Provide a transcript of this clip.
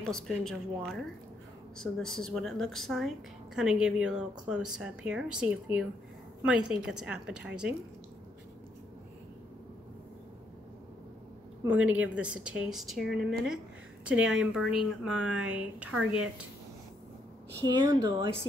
Tablespoons of water. So this is what it looks like. Kind of give you a little close up here, see if you might think it's appetizing. We're going to give this a taste here in a minute. Today I am burning my Target candle. I see.